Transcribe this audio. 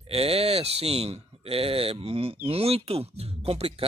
É, sim, é muito complicado.